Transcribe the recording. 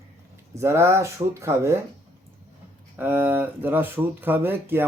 যারা সুদ খাবে।